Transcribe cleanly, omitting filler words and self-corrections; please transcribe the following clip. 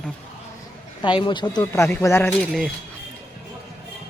Time ઓછો તો traffic વધારે હતી એટલે.